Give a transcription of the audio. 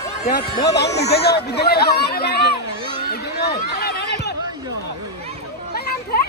Kiệt, đỡ bóng, bình tĩnh thôi, bình tĩnh thôi. Bình tĩnh thôi.